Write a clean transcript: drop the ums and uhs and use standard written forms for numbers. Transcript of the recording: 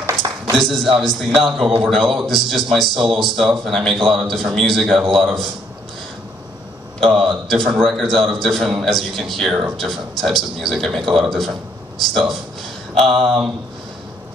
This is obviously not Gogol Bordello. This is just my solo stuff, and I make a lot of different music. I have a lot of different records out of different, as you can hear, of different types of music. I make a lot of different stuff.